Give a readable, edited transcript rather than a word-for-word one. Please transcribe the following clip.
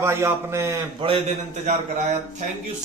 भाई आपने बड़े दिन इंतजार कराया, thank you.